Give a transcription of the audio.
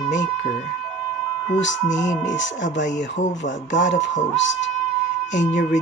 Maker, whose name is Abba Yehovah, God of hosts, and your